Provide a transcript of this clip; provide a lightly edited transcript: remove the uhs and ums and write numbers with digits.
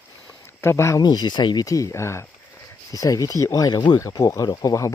แต่บ่าวมีสิใส่วิธีอ้อยละวือกับพวกเขาดอกเพราะว่าเฮา